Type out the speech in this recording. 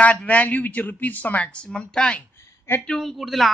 That value which repeats the maximum time. ഏറ്റവും കൂടുതൽ.